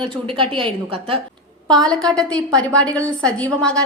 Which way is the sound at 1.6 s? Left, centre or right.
Centre.